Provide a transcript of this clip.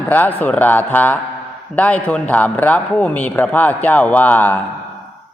พระสุราทะได้ทูลถามพระผู้มีพระภาคเจ้าว่า